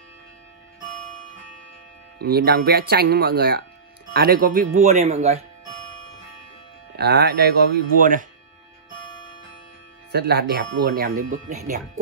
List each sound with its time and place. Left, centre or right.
2.1 s speech: right
7.0 s speech: right
10.1 s speech: right